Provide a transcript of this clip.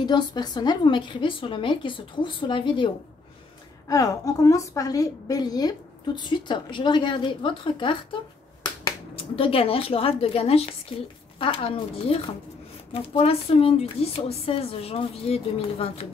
Guidance personnelle, vous m'écrivez sur le mail qui se trouve sous la vidéo. Alors, on commence par les béliers. Tout de suite, je vais regarder votre carte de Ganesh, l'oracle de Ganesh, ce qu'il a à nous dire. Donc, pour la semaine du 10 au 16 janvier 2022.